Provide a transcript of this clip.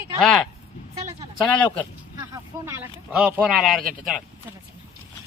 हा. चला चला. चला लवकर. हा हा, फोन आला का? हो, फोन आला अर्जंट, चला. चला चला.